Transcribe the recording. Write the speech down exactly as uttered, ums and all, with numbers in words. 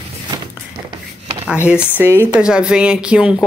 A receita já vem aqui um